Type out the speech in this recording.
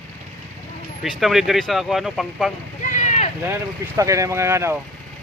Pista mo diri sa ako ano, pangpang. Sila na pista kay na mga ngana oh.